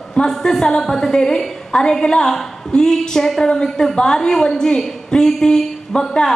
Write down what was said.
ಮಸ್ತ್ ಸಲ ಬತ್ತದೇರಿ. ಅರೆಗೆಲ ಈ ಕ್ಷೇತ್ರದ ಮಿತ್ತು ಬಾರಿ ಒಂಜಿ ಪ್ರೀತಿ ಬೊಕ್ಕ.